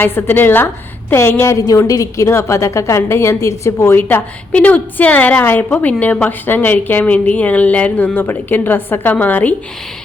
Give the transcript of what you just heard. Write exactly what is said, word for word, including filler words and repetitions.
പായസത്തിനുള്ള തേങ്ങ അരിഞ്ഞുകൊണ്ടിരിക്കുന്നു. അപ്പോൾ അതൊക്കെ കണ്ട് ഞാൻ തിരിച്ച് പോയിട്ടാ. പിന്നെ ഉച്ച നേരം ആയപ്പോൾ പിന്നെ ഭക്ഷണം കഴിക്കാൻ വേണ്ടി ഞങ്ങളെല്ലാവരും നിന്നു. അപ്പോഴേക്കും ഡ്രസ്സൊക്കെ മാറി.